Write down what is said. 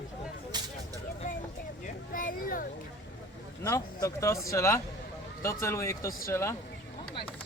No, to kto strzela? Kto celuje, kto strzela?